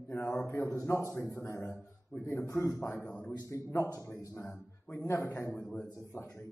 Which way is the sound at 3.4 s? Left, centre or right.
Left.